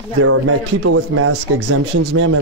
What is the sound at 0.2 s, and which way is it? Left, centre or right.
Speech, right.